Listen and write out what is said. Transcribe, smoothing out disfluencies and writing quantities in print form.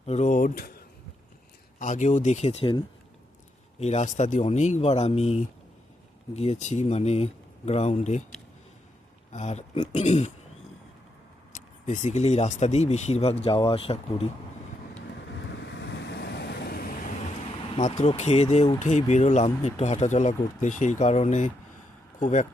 Road আগেও দেখেছেন, এই রাস্তা দিয়ে অনেকবার আমি গিয়েছি, মানে গ্রাউন্ডে। আর বেসিক্যালি এই রাস্তা দিয়েই বেশিরভাগ যাওয়া আসা করি। মাত্র খেয়ে দিয়ে উঠেই বেরোলাম একটু হাঁটাচলা করতে, সেই কারণে খুব একটা।